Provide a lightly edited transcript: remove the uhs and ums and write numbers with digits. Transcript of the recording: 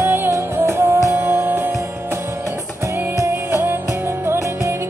It's 3 a.m. in the morning, baby.